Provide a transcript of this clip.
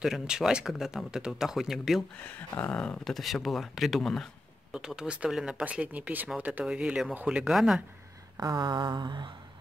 История началась, когда там вот это вот охотник Билл, вот это все было придумано. Тут вот выставлены последние письма вот этого Вильяма Хулигана.